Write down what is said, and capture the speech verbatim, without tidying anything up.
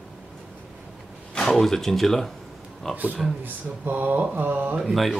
How old is the chinchilla? I'll put This one is about uh, nine.